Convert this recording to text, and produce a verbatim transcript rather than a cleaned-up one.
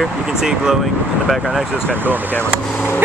You can see it glowing in the background. Actually, it's kind of cool on the camera.